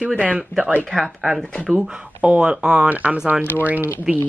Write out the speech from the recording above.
Two of them, the iCap and the Taboo, all on Amazon during the